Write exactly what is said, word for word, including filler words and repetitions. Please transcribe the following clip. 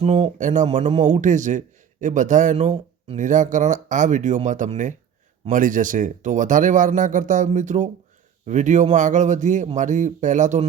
એના મનમાં ઉઠે છે એ બધા એનું નિરાકરણ આ વિડીયોમાં તમને મળી જશે. તો વધારે વાર ના કરતા મિત્રો, વિડીયોમાં આગળ વધીએ. મારી પહેલાં તો.